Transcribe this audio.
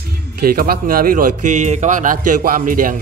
Thì các bác biết rồi, khi các bác đã chơi qua âm ly đèn.